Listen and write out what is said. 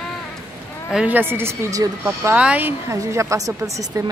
A gente já se despediu do papai, a gente já passou pelo sistema.